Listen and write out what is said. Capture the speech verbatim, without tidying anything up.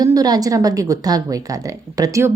ಒಂದು ರಾಜರ ಬಗ್ಗೆ ಗೊತ್ತಾಗಬೇಕಾದ್ರೆ ಪ್ರತಿಯೊಬ್ಬ.